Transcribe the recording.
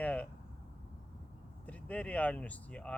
3D реальності, а